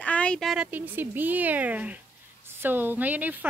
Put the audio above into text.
Ay darating si Beer. So, ngayon ay